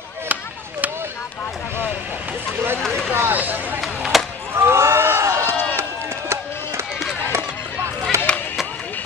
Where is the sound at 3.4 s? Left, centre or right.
Right.